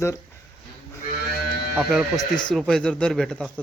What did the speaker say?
दर आपल्याला 35 रुपये जर दर भेटत असतं.